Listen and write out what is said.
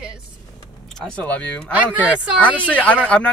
I still love you. I don't care. Sorry. Honestly, I'm not.